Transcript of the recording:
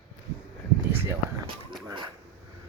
ดีเซลนะมา